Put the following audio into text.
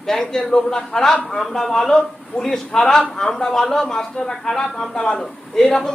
ব্যাংকের লোকরা খারাপ, আমরা ভালো, পুলিশ খারাপ, আমরা ভালো, মাস্টাররা খারাপ, আমরা ভালো, এইরকম।